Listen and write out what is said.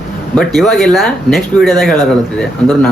But ಇವಾಗಿಲ್ಲ, next ವಿಡಿಯೋದಾಗ ಹೇಳಕತ್ತಿದೆ ಅಂದ್ರೆ.